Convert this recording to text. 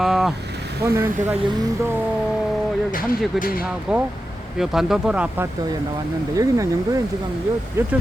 오늘은 제가 영도 여기 함지그린하고 요 반도볼 아파트에 나왔는데, 여기는 영도에 지금 요쪽.